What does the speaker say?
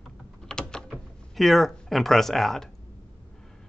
here and press add.